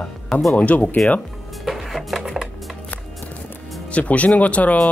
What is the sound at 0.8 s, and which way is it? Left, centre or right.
Speech, centre.